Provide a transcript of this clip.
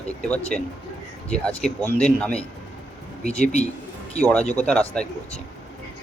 দেখতে পাচ্ছেন যে আজকে বন্ধের নামে বিজেপি কি অরাজকতা রাস্তায় করছে।